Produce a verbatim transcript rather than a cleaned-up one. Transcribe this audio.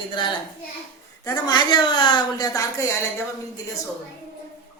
इंद्राला. तर माझ्या उलट्या तारखा यायला तेव्हा मी दिले सोडून.